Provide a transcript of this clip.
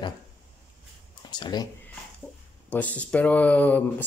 ¿Sale? Pues espero.